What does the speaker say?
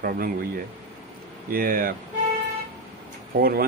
Problem हुई है। ये 41।